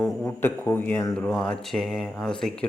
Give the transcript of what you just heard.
ಊಟಕ್ಕೆ ಹೋಗಿ ಅಂದರು ಆಚೆ.